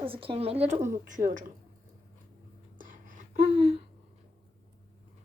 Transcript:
Bazı kelimeleri unutuyorum.